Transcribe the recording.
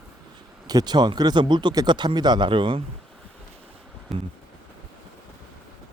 개천. 그래서 물도 깨끗합니다, 나름.